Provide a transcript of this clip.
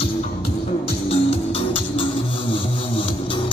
(no speech)